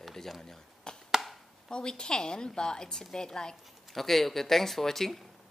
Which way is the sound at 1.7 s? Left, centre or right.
Left.